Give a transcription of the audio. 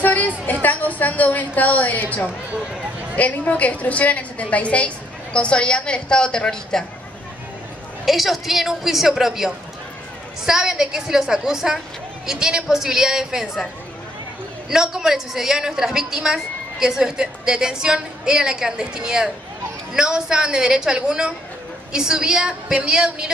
Están gozando de un Estado de Derecho, el mismo que destruyeron en el 76, consolidando el Estado terrorista. Ellos tienen un juicio propio, saben de qué se los acusa y tienen posibilidad de defensa. No como le sucedió a nuestras víctimas, que su detención era la clandestinidad. No gozaban de derecho alguno y su vida pendía de un hilo.